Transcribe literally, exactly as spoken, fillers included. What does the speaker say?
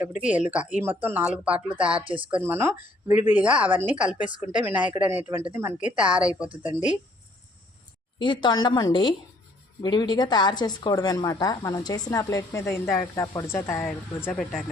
ఎలుక. ఈ మొత్తం నాలుగు పార్ట్లు తయారు చేసుకొని మనం విడివిడిగా అవన్నీ కలిపేసుకుంటే వినాయకుడు అనేటువంటిది మనకి తయారైపోతుందండి. ఇది తొండమండి. విడివిడిగా తయారు చేసుకోవడమే అనమాట. మనం చేసిన ప్లేట్ మీద ఇందాక పొడిజ తయారు పొడిజ పెట్టాం.